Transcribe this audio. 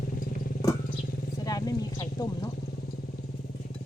เสียดายไม่มีไข่ต้มเนาะ